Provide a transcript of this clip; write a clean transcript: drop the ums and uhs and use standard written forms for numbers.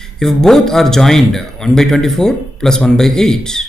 If both are joined, 1 by 24 plus 1 by 8.